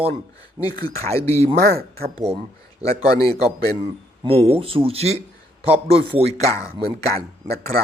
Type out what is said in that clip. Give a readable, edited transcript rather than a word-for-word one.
นี่คือขายดีมากครับผม และก็นี่ก็เป็นหมูซูชิ top ด้วยฟุยกาเหมือนกันนะครับ